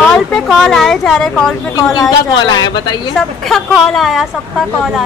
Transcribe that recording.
Call पे call आए जा रहे, कॉल पे कॉल आए जा रहे। कॉल आया बताइए? सबका कॉल आया, सबका कॉल आया।